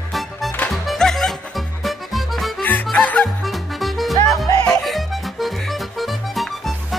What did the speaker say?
Help me!